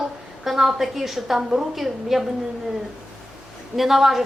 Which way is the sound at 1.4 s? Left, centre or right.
Centre.